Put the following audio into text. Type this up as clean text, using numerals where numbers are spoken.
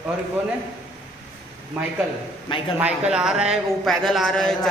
और कौन है? माइकल। माइकल आ रहा है, वो पैदल आ रहा है।